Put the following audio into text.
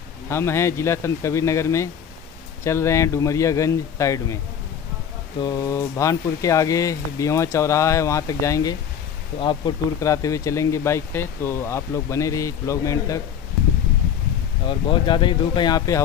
हम हैं जिला संत कबीर नगर में, चल रहे हैं डुमरियागंज साइड में। तो भानपुर के आगे बिहवा चौराहा है, वहाँ तक जाएंगे। तो आपको टूर कराते हुए चलेंगे बाइक से, तो आप लोग बने रहिए इस ब्लॉग में एंड तक। और बहुत ज़्यादा ही धूप है यहाँ पे।